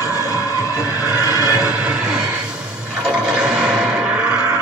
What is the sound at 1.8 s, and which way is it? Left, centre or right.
Music, centre.